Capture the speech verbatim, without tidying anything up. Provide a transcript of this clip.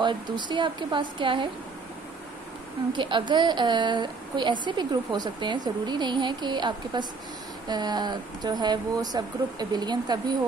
और दूसरी आपके पास क्या है कि अगर आ, कोई ऐसे भी ग्रुप हो सकते हैं, ज़रूरी नहीं है कि आपके पास आ, जो है वो सब ग्रुप एबिलियन तभी हो।